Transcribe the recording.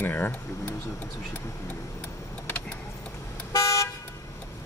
There. Your window's open so she can hear you.